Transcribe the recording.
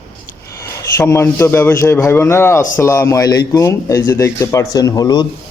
সম্মানিত ব্যবসায়ী ভাই বোনেরা, আসসালামু আলাইকুম। এই যে দেখতে পাচ্ছেন হলুদ।